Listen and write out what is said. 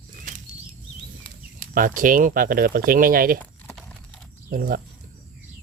ปลาเค็งปลากระเดิดปลาเค็งไม่ใหญ่ดิ เพิ่นว่า